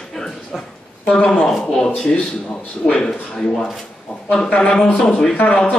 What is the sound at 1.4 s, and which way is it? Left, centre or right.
Speech, centre.